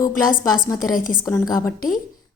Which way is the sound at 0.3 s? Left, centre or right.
Left.